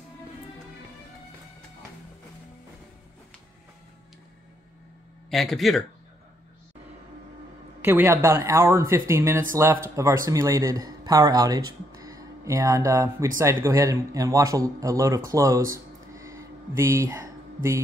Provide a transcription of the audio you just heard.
And computer. Okay, we have about an hour and 15 minutes left of our simulated power outage, and we decided to go ahead and wash a load of clothes. The